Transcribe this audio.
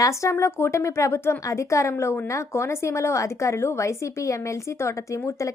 రాష్ట్రంలో కూటమి ప్రభుత్వం అధికారంలో ఉన్న కోనసీమలో అధికారులు వైసీపీ ఎమ్మెల్సీ తోట త్రిమూర్తుల.